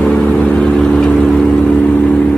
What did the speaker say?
(no speech)